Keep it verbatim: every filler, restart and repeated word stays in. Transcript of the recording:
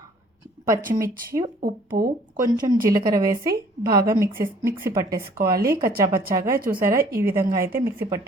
పచ్చిమిర్చి, ఉప్పు, కొంచెం జీలకర్ర వేసి బాగా మిక్సీ మిక్సీ పట్టేసుకోవాలి కచ్చాపచ్చాగా. చూసారా, ఈ విధంగా అయితే మిక్సీ పట్టే.